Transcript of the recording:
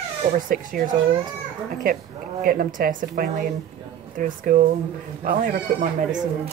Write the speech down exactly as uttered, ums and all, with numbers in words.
Over six years old. I kept getting him tested finally and through school. I only ever put him on medicine.